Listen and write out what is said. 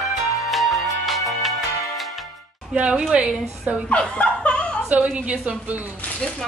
Yeah, we waiting so we can get some food. This my